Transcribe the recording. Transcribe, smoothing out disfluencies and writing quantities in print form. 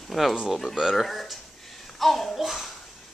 That was a little bit better. Hurt. Oh.